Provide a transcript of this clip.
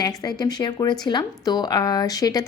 Snacks item share করেছিলাম, তো সেটা।